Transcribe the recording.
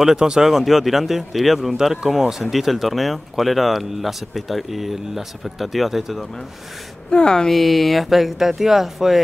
Hola, estamos acá con Thiago Tirante. Te quería preguntar cómo sentiste el torneo, cuáles eran las expectativas de este torneo. No, mi expectativa fue